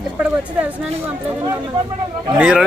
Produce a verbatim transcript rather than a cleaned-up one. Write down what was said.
ఇప్పటికి వచ్చి దర్శనానికి పంపలేదండి మమ్మల్ని. మీరు.